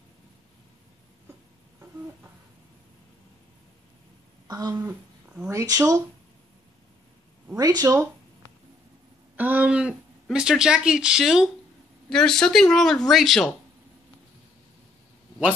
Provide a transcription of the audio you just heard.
Rachel? Rachel? Mr. Jackie Chu? There's something wrong with Rachel. What's